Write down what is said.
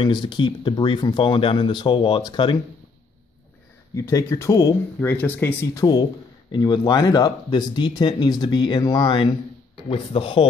Is to keep debris from falling down in this hole while it's cutting. You take your tool, your HSKC tool, and you would line it up. This detent needs to be in line with the hole.